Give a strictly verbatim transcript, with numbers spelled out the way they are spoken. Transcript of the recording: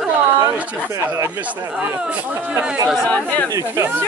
That was too fast. I missed that reel. On him.